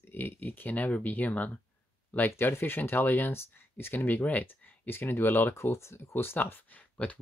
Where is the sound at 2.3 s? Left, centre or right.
Left.